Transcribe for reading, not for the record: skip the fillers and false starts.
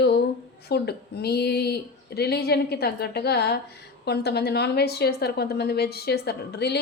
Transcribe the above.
Food మీ రిలీజన్కి తగ్గట్టుగా కొంతమంది non veg చేస్తారు, కొంతమంది వెజ్ చేస్తారు.